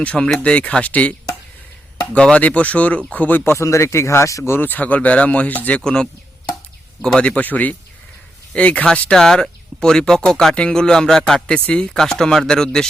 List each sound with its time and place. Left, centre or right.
0.0 s speech: centre
2.1 s speech: centre; by 4.5 s left
4.5 s speech: left
7.2 s speech: centre